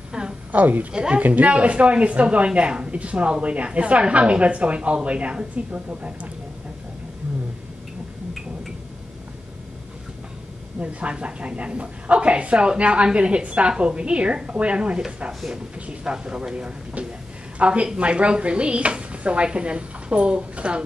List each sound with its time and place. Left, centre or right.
0.5 s a woman's voice: right
0.9 s speech: right
1.2 s speech: right
10.8 s a woman's voice: right